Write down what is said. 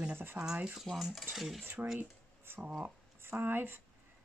Another 5. 1, 2, 3, 4, 5.